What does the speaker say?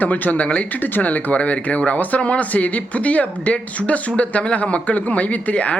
தமிழ் சொந்தங்களை டிட்டு சேனலுக்கு வரவேற்கிறேன். ஒரு அவசரமான செய்தி, புதிய அப்டேட் சுட சுட தமிழக மக்களுக்கும் மைவித்திரி.